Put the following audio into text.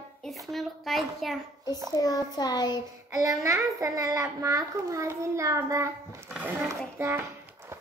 اسمي رقية. اسمي سعيد. اليوم سنلعب معكم هذه اللعبة. سنفتح.